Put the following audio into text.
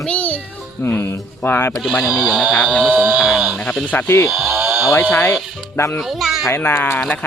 มี ควายปัจจุบันยังมีอยู่นะครับ ยังไม่สูญพันธุ์นะครับ เป็นสัตว์ที่เอาไว้ใช้ดำไถนานะค